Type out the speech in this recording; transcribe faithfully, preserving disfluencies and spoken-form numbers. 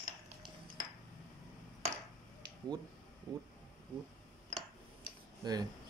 Hút, hút, hút. Đây.